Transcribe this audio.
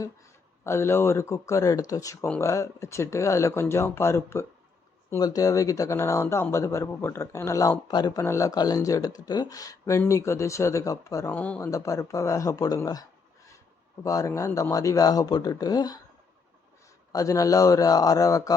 அதில் ஒரு குக்கர் எடுத்து வச்சுக்கோங்க. வச்சுட்டு அதில் கொஞ்சம் பருப்பு உங்கள் தேவைக்கு தக்கன, நான் வந்து 50 பருப்பு போட்டிருக்கேன். நல்லா பருப்பை நல்லா களைஞ்சி எடுத்துட்டு வெந்நி கொதிச்சதுக்கப்புறம் அந்த பருப்பை வேக போடுங்க. பாருங்கள், இந்த மாதிரி வேக போட்டுட்டு அது நல்லா ஒரு அரை.